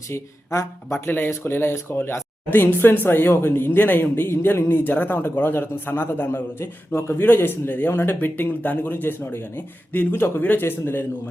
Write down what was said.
బట్టలు ఇలా వేసుకోవాలి, ఇలా వేసుకోవాలి. అదే ఇన్ఫ్లుయెన్సర్ అయ్యి ఒక ఇండియన్ అయ్యి ఉండి ఇండియాలో ఇన్ని జరుగుతూ ఉంటే గొడవలు జరుగుతుంది సనాతన ధర్మం గురించి నువ్వు ఒక వీడియో చేసింది లేదు. ఏమనంటే బెట్టింగ్ దాని గురించి చేసినాడు కానీ దీని గురించి ఒక వీడియో చేసింది లేదు నువ్వు.